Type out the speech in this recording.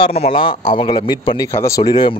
சாதாரணமெல்லாம் அவங்கள மீட் பண்ணி கதை சொல்லிடவே முடியாது.